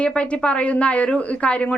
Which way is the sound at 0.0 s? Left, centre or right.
Left.